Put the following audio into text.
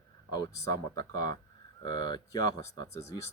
А от сама така тягосна, це, звісно,